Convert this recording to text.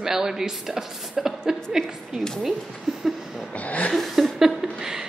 Allergy stuff, so excuse me.